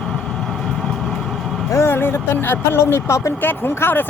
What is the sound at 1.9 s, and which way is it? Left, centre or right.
Speech, left.